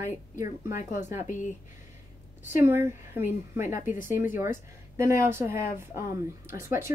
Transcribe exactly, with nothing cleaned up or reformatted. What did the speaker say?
My, your, my clothes not be similar. I mean, might not be the same as yours. Then I also have um, a sweatshirt.